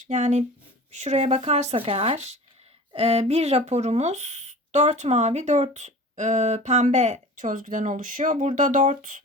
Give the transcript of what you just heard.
Yani şuraya bakarsak eğer bir raporumuz 4 mavi 4 pembe çözgüden oluşuyor. Burada 4